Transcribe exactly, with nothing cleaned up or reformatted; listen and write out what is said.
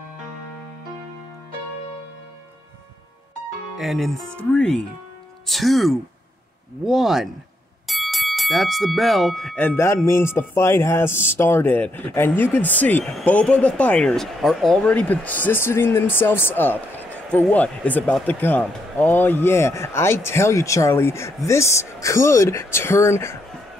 And in three, two, one, that's the bell, and that means the fight has started. And you can see both of the fighters are already positioning themselves up for what is about to come. Oh yeah, I tell you, Charlie, this could turn